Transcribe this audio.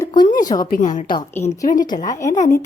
കുഞ്ഞു ഷോപ്പിംഗ് ആണ് കേട്ടോ. എനിക്ക് വേണ്ടിയിട്ടല്ല, എന്റെ അനിയത്തി.